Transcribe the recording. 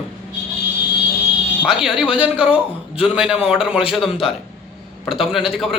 બાકી હરિભજન કરો, જૂન મહિનામાં ઓર્ડર મળશે તમ તારે. પણ તમને નથી ખબર.